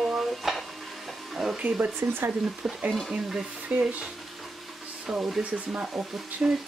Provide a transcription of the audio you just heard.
Okay, but since I didn't put any in the fish, so this is my opportunity.